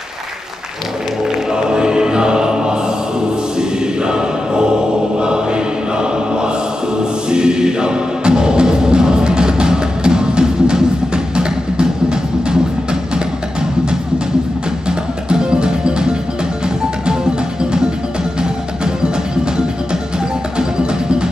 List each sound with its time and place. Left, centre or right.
1.5 s choir: right
7.0 s music: right
14.9 s music: right